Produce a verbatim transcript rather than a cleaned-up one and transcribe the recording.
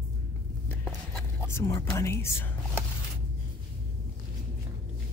Some more bunnies.